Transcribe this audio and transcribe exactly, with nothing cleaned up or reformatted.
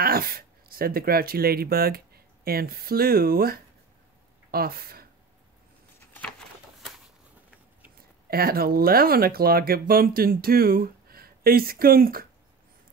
Off, said the grouchy ladybug, and flew off. At eleven o'clock it bumped into a skunk.